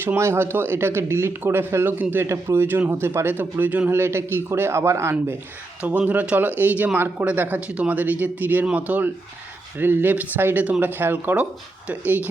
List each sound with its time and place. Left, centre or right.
0.0 s a man's voice: right
5.8 s speech: centre